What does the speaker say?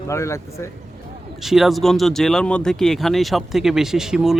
ভালোই লাগতেছে। সিরাজগঞ্জ জেলার মধ্যে কি এখানেই সব থেকে বেশি শিমুল?